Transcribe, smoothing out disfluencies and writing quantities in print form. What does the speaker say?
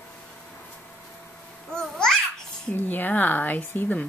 Yeah, I see them.